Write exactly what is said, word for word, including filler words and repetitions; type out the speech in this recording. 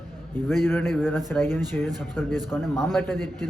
ఈ వీడియో చూడండి. వీడియో నచ్చితే లైక్ చేయండి, షేర్ చేయండి, సబ్స్క్రైబ్ చేసుకోండి. మా అమ్మ ఎట్లా తిట్టింది.